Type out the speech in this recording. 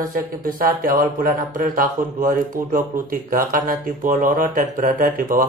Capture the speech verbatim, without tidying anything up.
Rezeki besar di awal bulan April tahun dua ribu dua puluh tiga karena tiba loro dan berada di bawah.